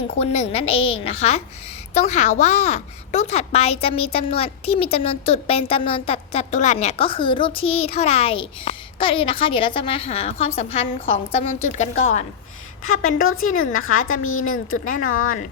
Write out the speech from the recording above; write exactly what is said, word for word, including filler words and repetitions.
คูณหนึ่งนั่นเองนะคะ จงหาว่ารูปถัดไปจะมีจำนวนที่มีจำนวนจุดเป็นจำนวนจัตุรัสเนี่ยก็คือรูปที่เท่าใด ก่อนอื่นนะคะ เดี๋ยวเราจะมาหาความสัมพันธ์ของจำนวนจุดกันก่อน ถ้าเป็นรูปที่หนึ่งนะคะ จะมี หนึ่ง จุดแน่นอน